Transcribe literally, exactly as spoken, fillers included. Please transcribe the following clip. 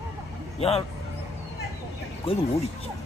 伢，搿是我理解。